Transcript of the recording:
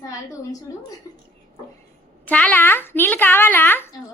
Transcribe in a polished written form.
చాలా నీళ్ళు కావాలా?